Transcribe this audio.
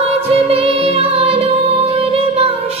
বাজবে আলোর।